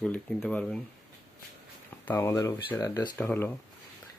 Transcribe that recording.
কিনতে পারবেন। তা আমাদের অফিসের অ্যাড্রেসটা হলো